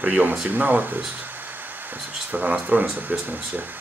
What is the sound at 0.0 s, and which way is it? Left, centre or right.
Speech, right.